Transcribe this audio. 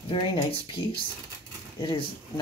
Very nice piece. It is.